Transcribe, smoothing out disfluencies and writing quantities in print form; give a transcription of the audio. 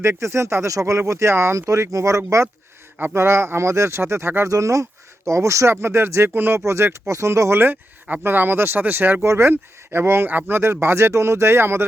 দেখতেছেন তাদের সকলের প্রতি আন্তরিক মোবারকবাদ আপনারা আমাদের সাথে থাকার জন্য। তো অবশ্যই আপনাদের যে কোনো প্রজেক্ট পছন্দ হলে আপনারা আমাদের সাথে শেয়ার করবেন এবং আপনাদের বাজেট অনুযায়ী আমাদের।